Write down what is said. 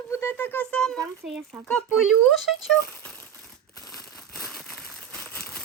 Буде така сама Там це я сам. капелюшечок.